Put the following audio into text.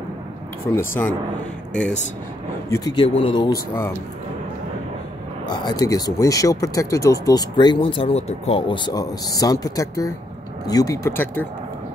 From the sun is you could get one of those, I think it's a windshield protector, those gray ones, I don't know what they're called, or a sun protector, UV protector.